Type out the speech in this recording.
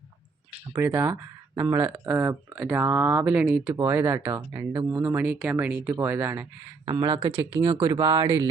അപ്പോഴിതാ നമ്മൾ രാവിലെ എണീറ്റ് പോയതാട്ടോ. 2-3 മണിയൊക്കെ ആകുമ്പോൾ എണീറ്റ് പോയതാണ്. നമ്മളൊക്കെ ചെക്കിങ്ങൊക്കെ ഒരുപാടില്ലേ.